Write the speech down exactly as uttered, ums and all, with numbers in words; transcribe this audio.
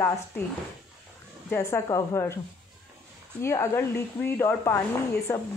Plastic जैसा cover. ये अगर लिक्विड और पानी ये सब।